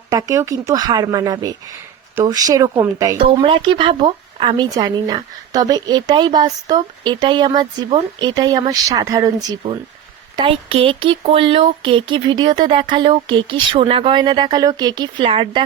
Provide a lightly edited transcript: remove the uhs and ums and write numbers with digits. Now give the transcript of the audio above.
তাকেও কিন্তু হার মানাবে। তো সেরকমটাই। তোমরা কি ভাবো আমি জানি না, তবে এটাই বাস্তব, এটাই আমার জীবন, এটাই আমার সাধারণ জীবন। তাই কে কি করলো, কে কি ভিডিওতে দেখালো, কে কি সোনা গয়না দেখালো, কে কি ফ্ল্যাট।